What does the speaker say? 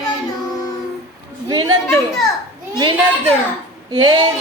వినద్దు, వినద్దు. ఏ.